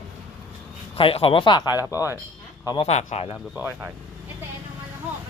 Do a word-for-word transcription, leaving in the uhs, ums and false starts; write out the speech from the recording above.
ใครขอมาฝากขายแล้วครับป้าอ้อยเขามาฝากขายแล้วครับหรือป้าอ้อยขาย ไอ้แต่เอามาห่อ